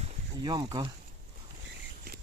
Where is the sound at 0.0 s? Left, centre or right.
Centre.